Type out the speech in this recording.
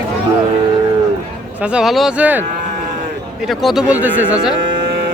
চাচা ভালো আছেন? এটা কত বলতেছে চাচা?